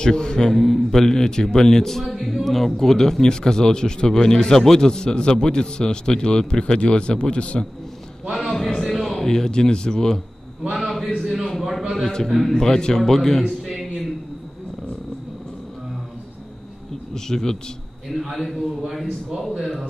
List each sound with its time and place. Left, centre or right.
0.0 s speech: centre
0.5 s a man's voice: centre; by 7.6 s left
8.4 s music: centre
8.6 s music: centre
8.9 s a sound: centre
9.3 s speech: centre
11.1 s a sound: centre
12.0 s a man's voice: centre
12.3 s a man's voice: centre
13.4 s a sound: centre
17.1 s a man's voice: centre
18.1 s a man's voice: centre
19.6 s a man's voice: centre